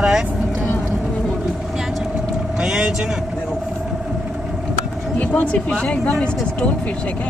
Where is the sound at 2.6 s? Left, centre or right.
Centre.